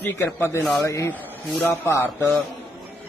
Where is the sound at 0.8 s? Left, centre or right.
Left.